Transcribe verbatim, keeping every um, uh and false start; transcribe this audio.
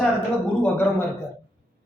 இடத்துல குரு வக்கரமாக இருக்கார்.